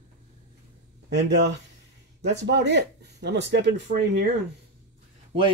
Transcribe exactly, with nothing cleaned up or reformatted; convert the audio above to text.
And uh, that's about it. I'm gonna step into frame here and wave.